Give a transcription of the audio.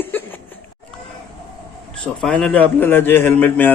So finally आपल्याला जे helmet मिळालं.